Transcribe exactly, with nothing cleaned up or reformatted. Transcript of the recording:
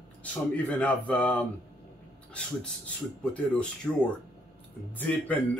Some even have um, sweet, sweet potato stew dip in.